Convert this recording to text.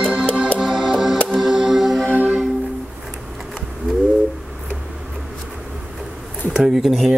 I don't know if you can hear.